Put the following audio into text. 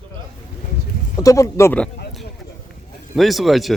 No to dobra. No i słuchajcie.